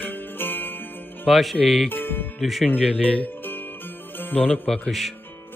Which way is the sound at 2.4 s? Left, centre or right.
Centre.